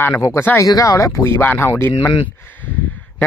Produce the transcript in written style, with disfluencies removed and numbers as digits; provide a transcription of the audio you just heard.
านผมก็ใส่คือเก่าแหล้ว ปุ๋ยบ้านเฮาดินมัน